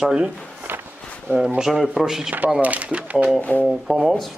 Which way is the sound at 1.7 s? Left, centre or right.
Centre.